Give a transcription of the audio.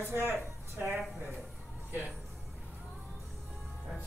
Tap it. Okay.